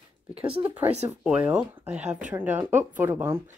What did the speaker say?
Because of the price of oil, I have turned down, oh, photobomb.